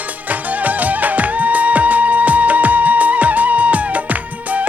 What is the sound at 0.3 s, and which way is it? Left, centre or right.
Music, right.